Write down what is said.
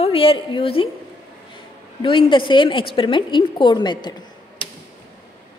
We are doing the same experiment in code method.